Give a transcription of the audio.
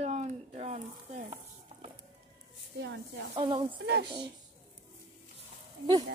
They're on clearance. Yeah. They're on sale. Oh, no one's.